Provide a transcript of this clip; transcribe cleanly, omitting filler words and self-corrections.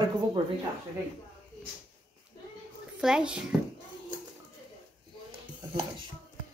Que eu vou pôr, vem cá, chega aí. Flash? Vai pôr flash.